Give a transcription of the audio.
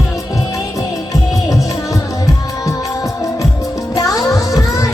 রেখে সারা। দাও।